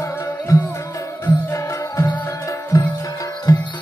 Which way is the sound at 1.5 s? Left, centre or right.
Left.